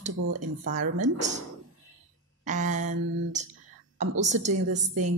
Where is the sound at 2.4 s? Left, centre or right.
Right.